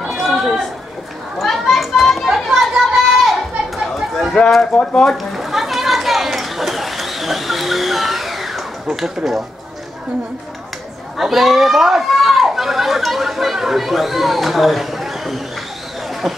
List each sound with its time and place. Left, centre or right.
0.0 s chatter: centre
1.4 s a sound: centre
2.2 s children playing: centre
4.4 s speech: left
5.1 s a sound: centre
11.1 s speech: centre